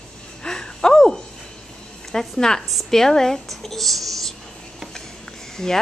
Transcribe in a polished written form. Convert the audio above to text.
Oh! Let's not spill it.